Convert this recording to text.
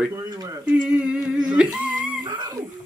Where are you at?